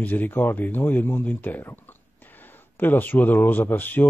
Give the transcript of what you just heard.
Misericordia di noi e del mondo intero. Per la sua dolorosa passione.